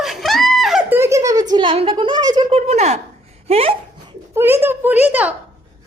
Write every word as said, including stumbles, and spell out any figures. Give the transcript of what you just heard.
তুমি কি ভেবেছিলে আমরা কোনো আয়োজন করবো না? হ্যাঁ, পরিয়ে দাও, পরিয়ে দাও।